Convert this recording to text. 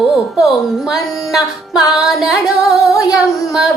పొమ్మన్న మానడోయమ్మ.